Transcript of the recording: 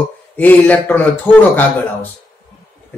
એ electron થોડોક આગળ આવશે.